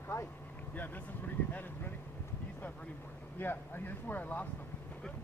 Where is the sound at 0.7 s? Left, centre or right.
Left.